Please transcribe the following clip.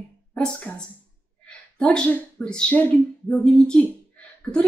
рассказы. Также Борис Шергин вел дневники, которые